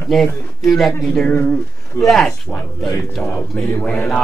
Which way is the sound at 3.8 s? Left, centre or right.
Centre.